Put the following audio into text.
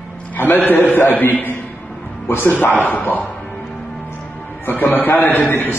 حملت إرث أبيك وسرت على خطاه، فكما كان جدي.